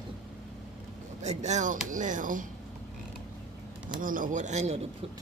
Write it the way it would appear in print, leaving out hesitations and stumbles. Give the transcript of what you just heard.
Go back down now. I don't know what angle to put.